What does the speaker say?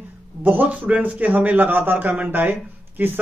बहुत स्टूडेंट्स के हमें लगातार कमेंट आए कि।